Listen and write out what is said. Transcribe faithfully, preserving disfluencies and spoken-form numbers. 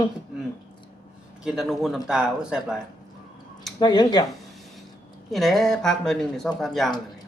อืมกินตั้งน้ำหูน้ำตาโอ้แซ่บหลาย นักเอียงแก้ม นี่แหละพักหน่อยหนึงนี่สองสามอย่างเลย.